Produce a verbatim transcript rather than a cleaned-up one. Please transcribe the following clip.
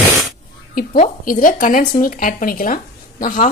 இப்போது இதில் condense milk add பண்ணிக்கலாம். நான் ஹாஃப்.